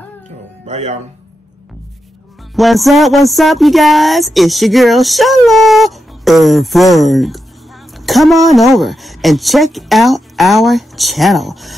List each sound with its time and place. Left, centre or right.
0.7 s speech: centre
2.5 s music: centre